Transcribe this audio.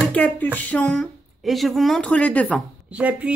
Le capuchon et je vous montre le devant. J'appuie.